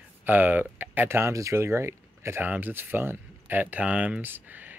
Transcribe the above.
At times it's really great. At times it's fun. At times